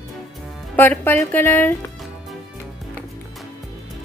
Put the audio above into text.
Purple color.